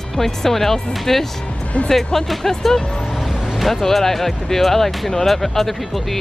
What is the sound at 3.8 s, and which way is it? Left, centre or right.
Speech, centre.